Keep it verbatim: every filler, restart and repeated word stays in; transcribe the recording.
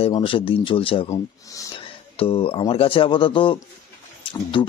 মানুষের দিন চলছে এখন। তো আমার কাছে আপাতত দুটো।